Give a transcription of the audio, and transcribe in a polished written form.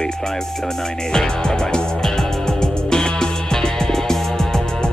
85 7988. Bye-bye.